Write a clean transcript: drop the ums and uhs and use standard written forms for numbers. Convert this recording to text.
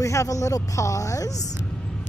We have a little pause.